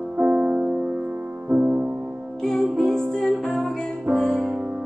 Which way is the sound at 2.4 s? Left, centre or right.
Centre.